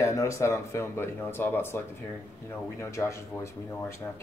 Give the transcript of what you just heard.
Yeah, I noticed that on film, but it's all about selective hearing. We know Josh's voice, we know our snap.